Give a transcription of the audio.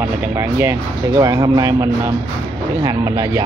Mình là Trần Bạn Giang. Thì các bạn, hôm nay mình tiến hành mình dỡ.